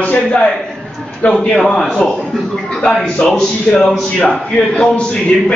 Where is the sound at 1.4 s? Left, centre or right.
Centre.